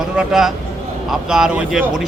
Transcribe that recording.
ঘটনাটা আপনার ওই যে।